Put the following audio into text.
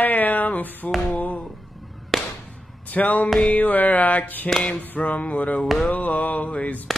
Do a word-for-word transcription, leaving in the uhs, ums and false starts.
I am a fool. Tell me where I came from, what I will always be.